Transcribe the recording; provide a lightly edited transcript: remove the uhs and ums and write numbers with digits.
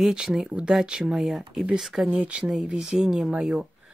Вечной удача моя и бесконечное везение мое.